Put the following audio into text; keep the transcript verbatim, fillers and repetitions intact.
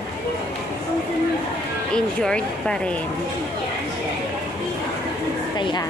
Injured pa rin. Kaya,